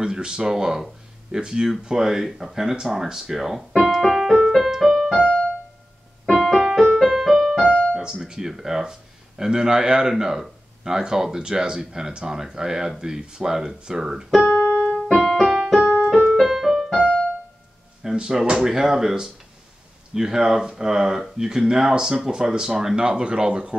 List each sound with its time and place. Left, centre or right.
0.0 s speech: centre
4.5 s music: centre
5.1 s keyboard: left
6.2 s keyboard: centre
6.8 s music: centre
7.6 s keyboard: left
7.9 s speech: centre
14.5 s keyboard: left
15.0 s music: centre
15.4 s keyboard: centre
15.8 s keyboard: centre
16.3 s music: centre
17.0 s keyboard: left
18.1 s speech: centre